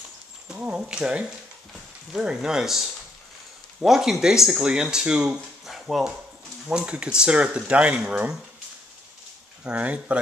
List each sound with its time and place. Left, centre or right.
0.5 s speech: centre
6.7 s speech: centre
9.7 s speech: right